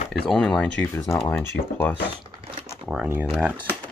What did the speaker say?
It is only LionChief. It is not LionChief Plus or any of that.